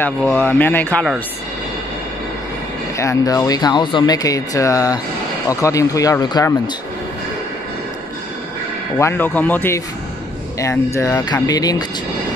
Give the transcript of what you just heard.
Have many colors, and we can also make it according to your requirement. One locomotive and can be linked.